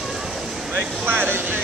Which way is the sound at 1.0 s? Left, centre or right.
Right.